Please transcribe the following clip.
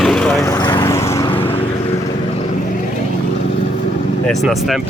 Tutaj jest następny.